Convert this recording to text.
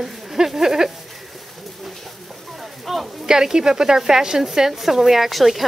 Got to keep up with our fashion sense so when we actually come.